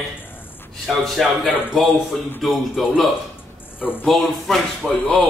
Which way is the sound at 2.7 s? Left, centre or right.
Centre.